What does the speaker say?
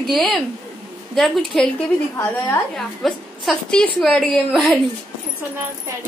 Game जरा कुछ खेल के भी दिखा दो यार, बस सस्ती स्क्वाड गेम वाली।